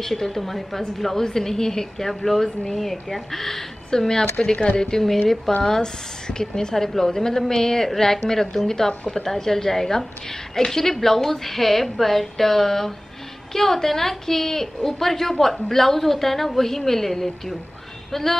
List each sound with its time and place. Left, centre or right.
0.0 s a woman's voice: centre
4.1 s a woman's voice: left